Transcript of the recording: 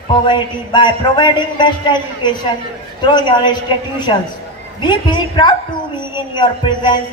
Poverty by providing best education through your institutions. We feel proud to be in your presence.